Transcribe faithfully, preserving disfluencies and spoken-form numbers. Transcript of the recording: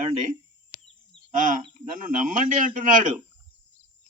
ఏమండి, ఆ, నన్ను నమ్మండి అంటున్నాడు.